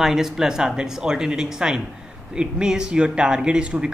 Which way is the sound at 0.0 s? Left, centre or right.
Centre.